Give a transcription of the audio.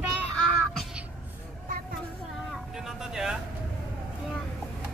Ini nonton ya. Ya.